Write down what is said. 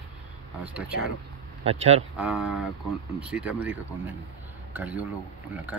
Hasta Charo. A Charo. Ah, con cita médica con el cardiólogo, con la.